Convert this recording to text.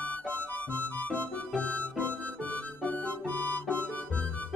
(no speech)